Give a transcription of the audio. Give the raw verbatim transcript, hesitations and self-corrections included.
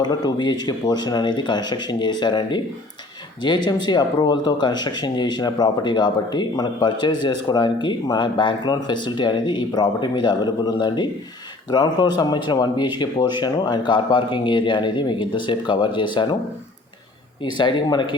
Two BHK portion అనేది construction చేశారండి. GHMC అప్రూవల్తో construction చేసిన ప్రాపర్టీ కాబట్టి మనకు పర్చేస్ చేసుకోవడానికి మన bank loan facility అనేది ఈ ప్రాపర్టీ మీద అవైలబుల్ ఉందండి. గ్రౌండ్ ఫ్లోర్ సంబంధించిన one B H K portion and car parking area అనేది మీకు ఇంతసేపు కవర్ చేశాను. ఈ సైడ్కి మనకి.